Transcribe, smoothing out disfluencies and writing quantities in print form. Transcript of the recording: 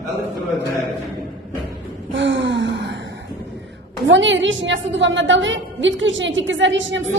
Електроенергії. Вони рішення суду вам надали, відключення тільки за рішенням суду.